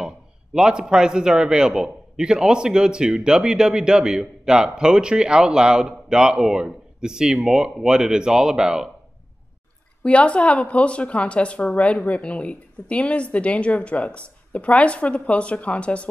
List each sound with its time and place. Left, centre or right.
0.6 s a man's voice: centre
10.0 s a woman's voice: left